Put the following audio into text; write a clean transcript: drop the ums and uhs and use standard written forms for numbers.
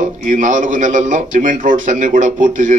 ఈ 4 నెలల్లో cement roads అన్ని కూడా పూర్తి.